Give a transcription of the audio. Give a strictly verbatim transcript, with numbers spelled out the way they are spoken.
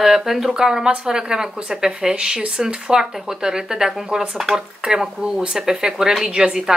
Pentru că am rămas fără cremă cu S P F și sunt foarte hotărâtă de acum încolo să port cremă cu S P F cu religiozitate.